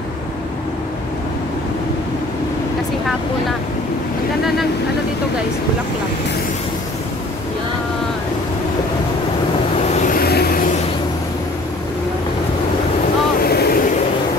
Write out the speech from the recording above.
Kasi hapon na. Ang ganda ng ano dito guys, bulaklak. Yan. Oh.